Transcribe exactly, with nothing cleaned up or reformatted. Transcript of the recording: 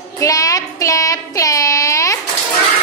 Clap, clap, clap.